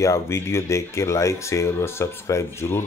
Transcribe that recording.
आप वीडियो देख के लाइक, शेयर और सब्सक्राइब जरूर।